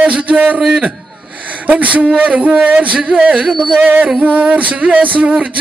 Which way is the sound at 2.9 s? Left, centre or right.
Right.